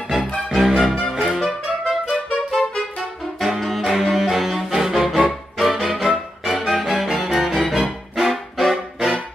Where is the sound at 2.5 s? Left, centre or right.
Centre.